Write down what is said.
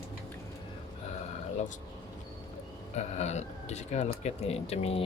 เรา เจสสิก้าล็อกเก็ตนี่จะมี